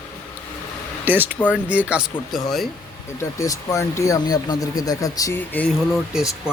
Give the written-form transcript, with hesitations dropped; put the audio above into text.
Test point দিয়ে কাজ করতে হয়। এটা টেস্ট পয়েন্টটি আমি আপনাদেরকে দেখাচ্ছি। এই হলো টেস্ট পয়েন্ট।